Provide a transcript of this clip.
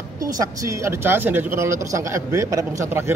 Itu saksi ada charge yang diajukan oleh tersangka FB pada pemeriksaan terakhir.